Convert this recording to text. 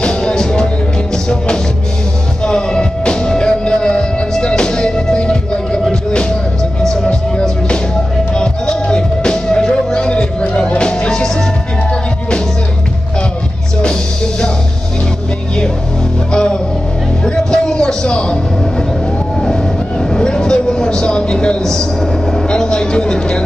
My story, it means so much to me. And I just gotta say thank you like a bajillion times. It means so much that you guys are here. I love Cleveland. I drove around today for a couple hours. It's just such a fucking beautiful city. So good job. Thank you for being you. We're gonna play one more song. We're gonna play one more song because I don't like doing the